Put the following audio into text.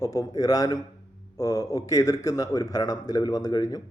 ഒപ്പം ഇറാനും ഒക്കെ എതിർക്കുന്ന ഒരു ഭരണം നിലവിൽ വന്നു കഴിഞ്ഞു.